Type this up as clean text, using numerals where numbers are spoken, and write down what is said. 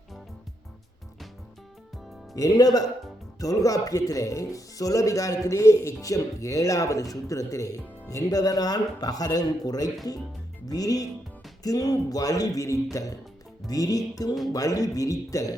என்னவ தொல்காப்பியத்திலே சொல்லதிகாரத்திலே எச்சம் 7வது சூத்திரத்திலே என்பதனால் பகரங்குறைத்து விரிக்கும் வழி விரித்தல், விரிக்கும் வழி விரித்தல்.